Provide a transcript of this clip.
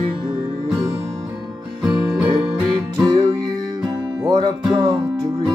Girl, let me tell you what I've come to.